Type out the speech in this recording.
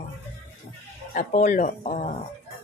Apollo, oh.